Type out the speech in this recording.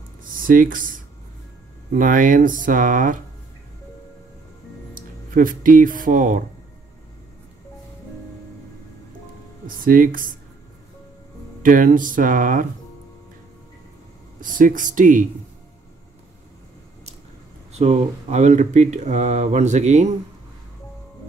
6 nines are 54. 6 tens are 60. So I will repeat once again.